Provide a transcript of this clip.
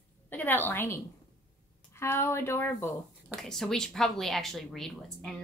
Look at that lining. How adorable. Okay, so we should probably actually read what's in